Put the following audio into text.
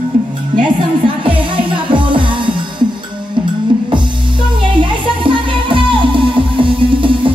ញ៉ៃសង្សារគេឲ្យមកប្រូណាកុំញ៉ៃញ៉ៃសង្សារគេប្រូ។